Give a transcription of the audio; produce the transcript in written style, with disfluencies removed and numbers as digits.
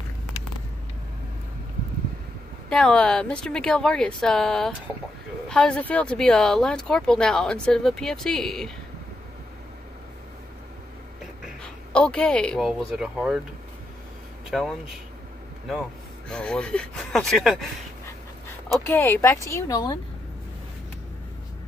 Now, Mr. Miguel Vargas, Oh my god. How does it feel to be a Lance Corporal now instead of a PFC? Okay. Well, was it a hard challenge? No. No, it wasn't. Okay, back to you, Nolan.